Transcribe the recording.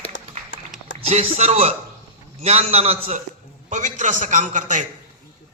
जे सर्व ज्ञानदानाचं पवित्र असं काम करतायत.